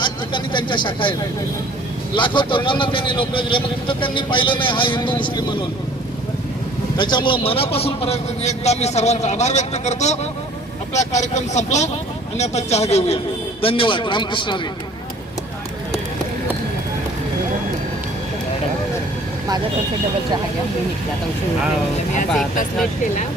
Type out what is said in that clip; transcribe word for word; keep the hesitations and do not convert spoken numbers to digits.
आठ ठिकाणी त्यांच्या शाखा आहेत. लाखो तरुणांना त्यांनी नोकऱ्या दिल्या. मग तिथं त्यांनी पाहिलं नाही हा हिंदू मुस्लिम म्हणून. त्याच्यामुळं मनापासून परत एकदा मी सर्वांचा आभार व्यक्त करतो. आपला कार्यक्रम संपला आणि आता चहा घेऊया. धन्यवाद. रामकृष्ण हरी. माझ्यातर्फे डबल चहा घ्या. मी निघते आता, उशीर होतोय. मी आज एक तास लेट केला.